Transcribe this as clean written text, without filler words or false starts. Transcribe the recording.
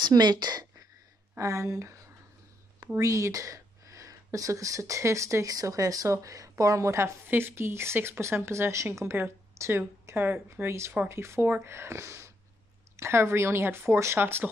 Smith and Reed. Let's look at statistics. Okay, so Bournemouth have 56% possession compared to Carvery's 44. Carvery only had 4 shots the